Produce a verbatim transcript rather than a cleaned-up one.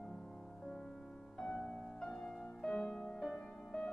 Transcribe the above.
(no speech)